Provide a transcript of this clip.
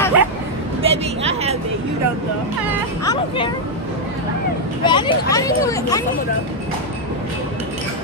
Baby, I have it. You don't though. I don't care. But I need to.